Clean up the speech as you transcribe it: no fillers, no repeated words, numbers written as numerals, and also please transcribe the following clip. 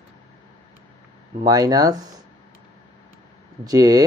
Minus J.